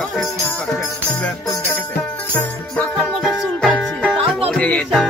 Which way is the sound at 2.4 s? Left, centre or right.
Left.